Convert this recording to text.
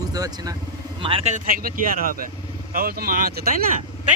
বুঝতে পারছি না। মায়ের কাছে থাকবে কি আর হবে, তারপর তো মা আছে, তাই না? তাই।